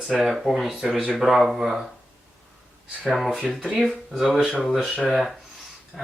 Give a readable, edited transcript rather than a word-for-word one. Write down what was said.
Це повністю розібрав схему фільтрів, залишив лише